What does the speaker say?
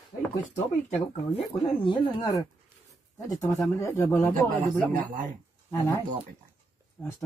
Ikut stop, cakap kau, ya, kau nyanyi dengar. Ada sama-sama dia labo-labo, ada labo. Nah, stop.